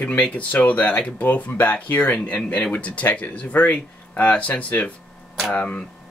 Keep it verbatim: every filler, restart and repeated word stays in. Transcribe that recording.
Could make it so that I could blow from back here and, and, and it would detect it. It's a very uh, sensitive um,